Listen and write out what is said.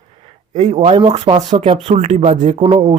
এই ওয়াইমক্স 500 ক্যাপসুলটি বা যে কোনো